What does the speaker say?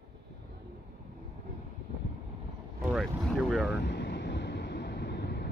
All right, here we are.